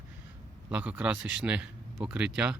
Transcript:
Лакокрасочне покриття.